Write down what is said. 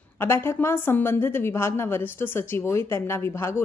આ બેઠકમાં સંબંધિત વિભાગના વરિષ્ઠ સચિવોએ તેમના વિભાગો.